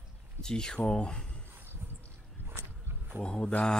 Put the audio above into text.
Ticho, pohoda.